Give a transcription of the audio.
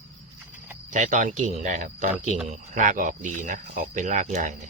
ใช้ตอนกิ่งได้ครับ ตอนกิ่งรากออกดีนะ ออกเป็นรากใหญ่เลย